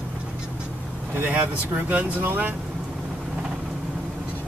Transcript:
Do they have the screw guns and all that?